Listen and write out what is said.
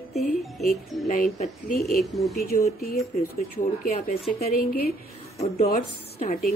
हैं, एक लाइन पतली एक मोटी जो होती है, फिर उसको छोड़ के आप ऐसे करेंगे और डॉट्स स्टार्टिंग।